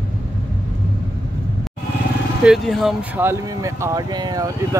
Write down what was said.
ये जी हम शालमी में आ गए हैं और इधर।